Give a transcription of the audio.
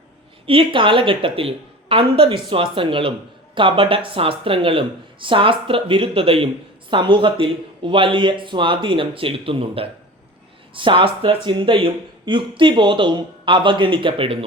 ഈ കാലഘട്ടത്തിൽ അന്ധവിശ്വാസങ്ങളും കപട ശാസ്ത്രങ്ങളും ശാസ്ത്രവിരുദ്ധതയും സമൂഹത്തിൽ വലിയ സ്വാധീനം ചെലുത്തുന്നുണ്ട്. ശാസ്ത്രചിന്തയും യുക്തിബോധവും അവഗണിക്കപ്പെടുന്നു.